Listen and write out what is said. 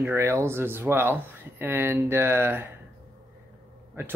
Rails as well, and I